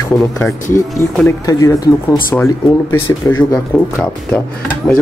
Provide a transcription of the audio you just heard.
Colocar aqui e conectar direto no console ou no PC para jogar com o cabo, tá? Mas eu